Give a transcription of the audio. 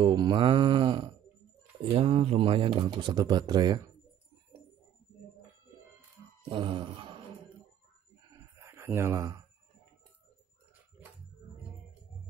Cuma ya lumayan lah untuk satu baterai ya. Nah, nyala.